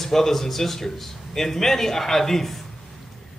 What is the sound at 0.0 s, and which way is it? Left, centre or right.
Speech, centre.